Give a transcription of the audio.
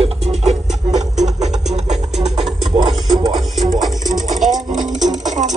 Bosch, Bosch, Bosch. Eu vim aqui.